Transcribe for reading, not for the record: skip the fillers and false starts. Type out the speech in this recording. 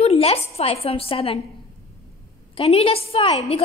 Less 5 from 7? Can we less 5? Because